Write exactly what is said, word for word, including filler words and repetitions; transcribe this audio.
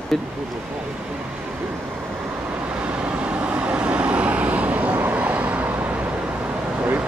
Sorry.